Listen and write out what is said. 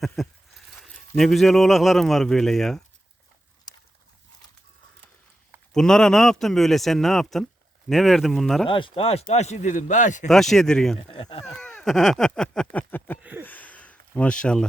Ne güzel oğlaklarım var böyle ya. Bunlara ne yaptın böyle sen, ne yaptın? Ne verdin bunlara? Taş taş taş yedirdim taş. Taş yediriyorsun. Maşallah.